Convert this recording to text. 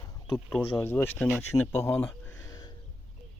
Тут теж, ось бачите, наче непогано.